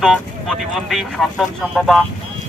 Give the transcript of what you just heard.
প্রতিবন্ধী, সন্তান সম্ভবা।